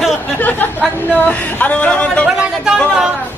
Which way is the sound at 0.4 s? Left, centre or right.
Left.